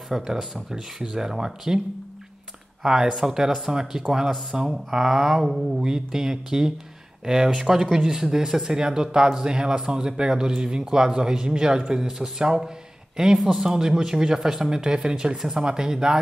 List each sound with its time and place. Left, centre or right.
0.1 s speech: centre
2.8 s a man's voice: centre
5.9 s a man's voice: centre
12.6 s a sound: right
13.5 s a man's voice: centre